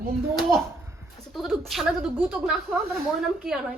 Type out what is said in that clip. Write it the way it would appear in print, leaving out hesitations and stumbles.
বন্ধু। আচ্ছা, তোদের সানা যদি গুতক না খাওয়া তাহলে মোর নাম কি আর নয়।